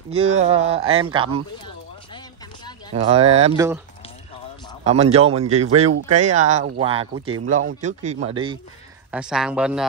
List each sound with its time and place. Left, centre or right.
0.1 s speech: centre
2.9 s speech: centre
4.8 s speech: centre
5.9 s speech: right
6.3 s speech: centre
9.1 s speech: centre